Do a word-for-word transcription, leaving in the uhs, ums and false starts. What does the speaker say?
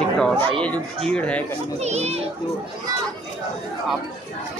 दिख रहा होगा ये जो भीड़ है कहीं ना कहीं जो आप।